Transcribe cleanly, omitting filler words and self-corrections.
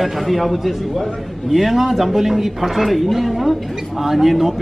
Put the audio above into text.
གྲ་སྒྲིག་ཡག་པོ་མཛད་སི། ཉེ་ང་འཛམ་བུ་གླིང་གི་ཕར་ཕྱོགས་ལ་ཡིན་ནའི་ང་ཉེ་ནོ།